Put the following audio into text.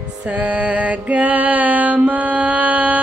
Sa ga ma.